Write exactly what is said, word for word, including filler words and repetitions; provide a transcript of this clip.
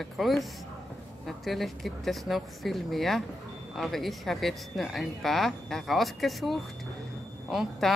Cruz. Natürlich gibt es noch viel mehr, aber ich habe jetzt nur ein paar herausgesucht und dann.